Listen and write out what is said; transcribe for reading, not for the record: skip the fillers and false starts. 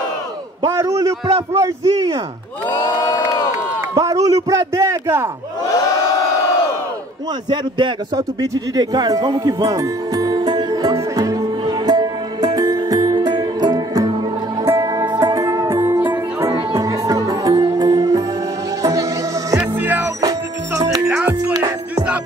Barulho pra Florzinha! Barulho pra Dega! 1 a 0 Dega, solta o beat DJ Carlos, vamos que vamos. Esse é o grito que só underground conhece.